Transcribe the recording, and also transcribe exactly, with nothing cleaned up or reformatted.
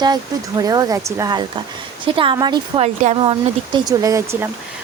একটু ধরেও গেছিলো হালকা, সেটা আমারই ফল্টে, আমি অন্য দিকটাই চলে গেছিলাম।